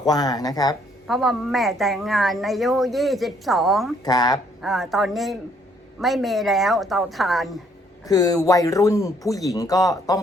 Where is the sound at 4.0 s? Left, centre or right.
Centre.